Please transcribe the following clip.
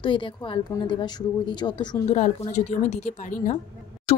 তো এই দেখো আলপনা দেওয়া শুরু করে দিয়েছি। অত সুন্দর আলপনা যদিও আমি দিতে পারি না।